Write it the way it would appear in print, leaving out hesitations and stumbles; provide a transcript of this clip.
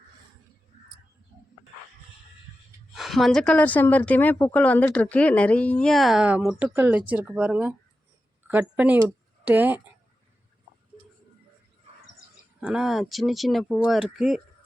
மஞ்சள் கலர் செம்பருத்தியுமே பூக்கள் வந்துட்டுருக்கு. நிறைய மொட்டுக்கள் வச்சுருக்கு பாருங்கள். கட் பண்ணி விட்டேன், ஆனால் சின்ன சின்ன பூவாக இருக்குது.